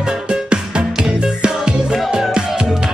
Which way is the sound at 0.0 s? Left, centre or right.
Right.